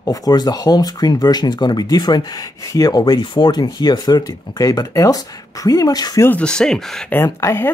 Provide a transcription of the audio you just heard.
Of course, the home screen version is going to be different. Here already 14, here 13, okay? But else pretty much feels the same. And I have